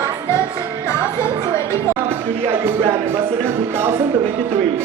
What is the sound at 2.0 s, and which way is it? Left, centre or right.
Music, right.